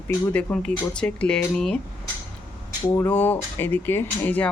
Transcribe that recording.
পিহু দেখুন কি করছে ক্লে নিয়ে পুরো এদিকে। এই যে।